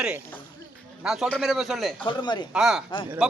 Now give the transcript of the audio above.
நான் சொல்ற மாதிரி போய் சொல்லு. சொல்ற மாதிரி. ஆ.